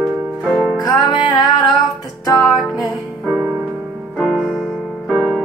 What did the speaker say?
Coming out of the darkness.